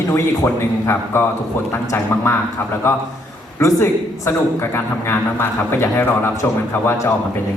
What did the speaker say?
นุ้ยอีกคนนึงครับ ก็ทุกคนตั้งใจมากๆครับ แล้วก็ รู้สึกสนุกกับการทำงานมากๆครับ ก็อยากให้รอรับชมกันครับว่าจะออกมาเป็นยังไง